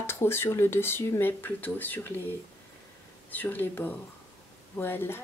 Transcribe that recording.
Pas trop sur le dessus, mais plutôt sur les bords. Voilà.